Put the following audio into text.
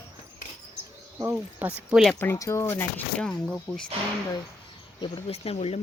ఓ పసుపు పూలు ఎప్పటి నుంచో నాకు ఇష్టం. ఇంకో పూస్తున్నాయి, ఎప్పుడు పూస్తున్నాయి ఒళ్ళు.